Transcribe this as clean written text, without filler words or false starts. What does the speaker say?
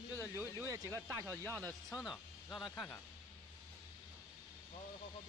就是留下几个大小一样的称称，让他看看。好好好。